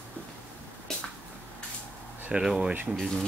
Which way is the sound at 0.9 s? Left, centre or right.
Centre.